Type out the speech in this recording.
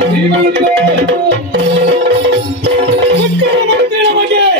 ಮುಖ್ಯಮಂತ್ರಿ ನಮಗೆ.